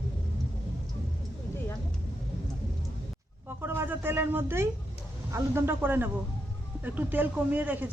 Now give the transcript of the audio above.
পকোড়া ভাজা তেলের মধ্যেই আলুর দমটা করে নেব। একটু তেল কমিয়ে রেখেছি।